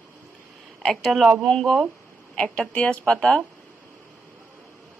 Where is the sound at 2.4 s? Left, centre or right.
Centre.